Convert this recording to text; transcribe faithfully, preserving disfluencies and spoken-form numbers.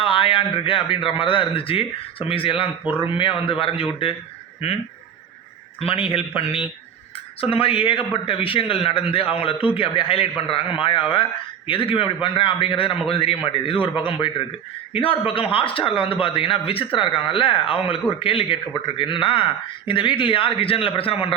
Ion இருக்கு அப்படின்ற மாதிரி தான் இருந்துச்சு. ஸோ மீசையெல்லாம் பொறுமையாக வந்து வரைஞ்சி விட்டு, ம் மணி ஹெல்ப் பண்ணி, ஸோ இந்த மாதிரி ஏகப்பட்ட விஷயங்கள் நடந்து அவங்கள தூக்கி அப்படியே ஹைலைட் பண்ணுறாங்க மாயாவை. எதுக்குமே அப்படி பண்ணுறேன் அப்படிங்கிறது நமக்கு வந்து தெரிய மாட்டேங்குது. இது ஒரு பக்கம் போயிட்டு இருக்கு. இன்னொரு பக்கம் ஹாட் ஸ்டாரில் வந்து பார்த்தீங்கன்னா விசித்ரா இருக்காங்கல்ல, அவங்களுக்கு ஒரு கேள்வி கேட்கப்பட்டிருக்கு. என்னன்னா, இந்த வீட்டில் யார் கிச்சனில் பிரச்சனை பண்ணுறா?